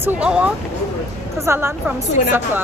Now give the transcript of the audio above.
2 hours? Because I land from 6 o'clock.